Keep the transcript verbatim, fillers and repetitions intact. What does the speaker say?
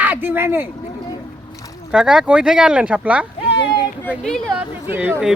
কাকা, কই থেকে আনলেন শাপলা? এই- এই।